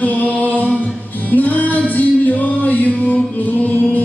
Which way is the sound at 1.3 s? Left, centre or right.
Left.